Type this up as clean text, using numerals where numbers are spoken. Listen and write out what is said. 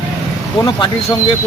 কোনো পার্টির সঙ্গে।